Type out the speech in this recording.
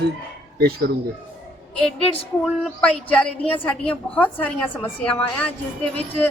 پیش کرو گے؟ ایڈڈ سکول بھائی چارے دیاں ساڈیاں بہت ساریاں سمسیاواں آ، جس دے وچ۔